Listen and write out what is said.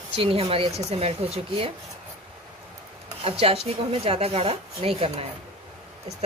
चीनी हमारी अच्छे से मेल्ट हो चुकी है। अब चाशनी को हमें ज़्यादा गाढ़ा नहीं करना है। इस।